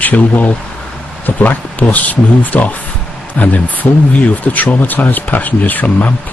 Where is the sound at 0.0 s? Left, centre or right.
Left.